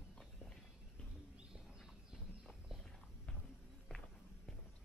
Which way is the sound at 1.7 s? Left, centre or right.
Centre.